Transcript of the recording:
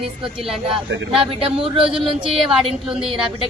తీసుకొచ్చిల్లంట. నా బిడ్డ 3 రోజుల నుంచి వాడింట్లో ఉంది. నా బిడ్డ.